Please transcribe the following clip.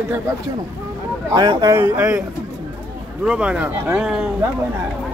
Nka bɛtwe no. Droba na.